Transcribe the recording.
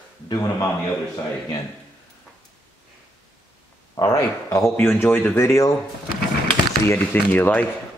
Doing them on the other side again. All right, I hope you enjoyed the video. If you see anything you like,